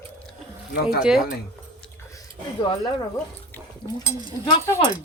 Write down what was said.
এই যে। জল দাও না গো। জগটা কই?